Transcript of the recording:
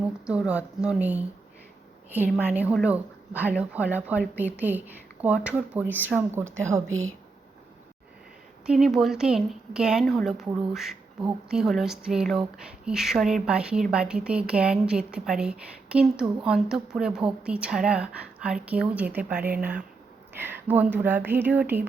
মুক্ত রত্ন নেই। এর মানে হলো ভালো ফলাফল পেতে কঠোর পরিশ্রম করতে হবে। তিনি বলতেন, জ্ঞান হলো পুরুষ, ভক্তি হলো স্ত্রীলোক। ঈশ্বরের বাহির বাটিতে জ্ঞান যেতে পারে, কিন্তু অন্তঃপুরে ভক্তি ছাড়া আর কেউ যেতে পারে না। বন্ধুরা, ভিডিওটি।